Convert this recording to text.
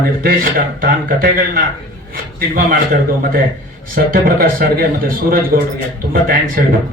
ನಿರ್ದೇಶಕ ತಾನು ಕತೆಗಳನ್ನ ಸಿನಿಮಾ ಮಾಡ್ತಾ ಇರೋದು. ಮತ್ತೆ ಸತ್ಯಪ್ರಕಾಶ್ ಸರ್ಗೆ ಮತ್ತೆ ಸೂರಜ್ ಗೌಡ್ರಿಗೆ ತುಂಬಾ thanks ಹೇಳ್ಬೇಕು.